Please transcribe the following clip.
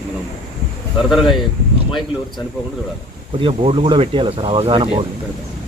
మనం ఫర్దర్గా అమాయకులు ఎవరు చనిపోకుండా చూడాలి. కొద్దిగా బోర్డులు కూడా పెట్టేయాలి సార్, అవగాహన బోర్డులు. పెడతాం.